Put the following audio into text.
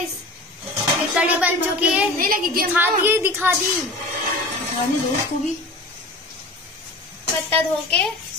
ये कढ़ी बन चुकी है। नहीं लगी? दिखा दी, दिखा दी। दिखाने दो उसको भी। पत्ता धो के।